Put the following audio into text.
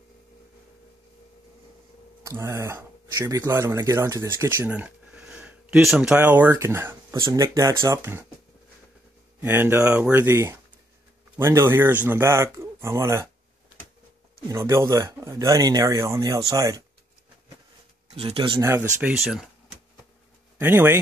Sure be glad I'm going to get onto this kitchen and do some tile work and put some knickknacks up, and where the window here is in the back, I want to, you know, build a dining area on the outside because it doesn't have the space in. Anyway.